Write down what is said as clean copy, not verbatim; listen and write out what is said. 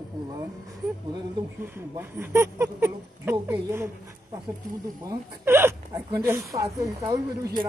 Pulando, ele deu um chute no banco, eu joguei ele, passou por cima do banco. Aí quando ele passou, ele caiu, ele girar.